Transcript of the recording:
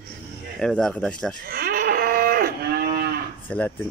Evet arkadaşlar. Selahattin.